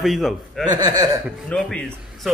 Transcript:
For yourself. No peas. So.